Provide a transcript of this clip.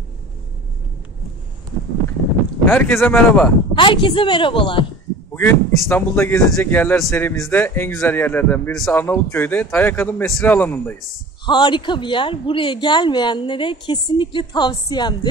Herkese merhaba. Herkese merhabalar. Bugün İstanbul'da gezilecek yerler serimizde en güzel yerlerden birisi Arnavutköy'de Tayakadın Mesire alanındayız. Harika bir yer. Buraya gelmeyenlere kesinlikle tavsiyemdir.